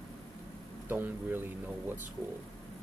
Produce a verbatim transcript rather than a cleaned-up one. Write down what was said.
Don't really know what school.